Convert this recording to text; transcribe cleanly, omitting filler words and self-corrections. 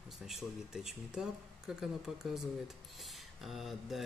Значит, Logitech Meetup, как она показывает.